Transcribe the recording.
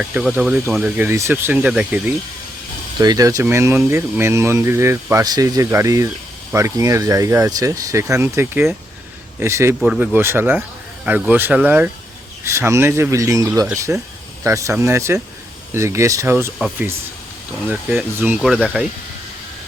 একটা কথা বলি তোমাদেরকে, রিসেপশনটা দেখিয়ে দিই। তো এটা হচ্ছে মেন মন্দির। মেন মন্দিরের পাশেই যে গাড়ির পার্কিংয়ের জায়গা আছে, সেখান থেকে এসেই পড়বে গোশালা। আর গোশালার সামনে যে বিল্ডিংগুলো আছে তার সামনে আছে যে guest house office. তোমাদেরকে জুম করে দেখাই।